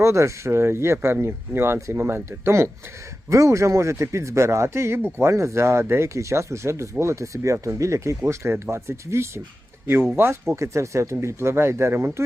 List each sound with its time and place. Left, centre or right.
0.0 s speech: right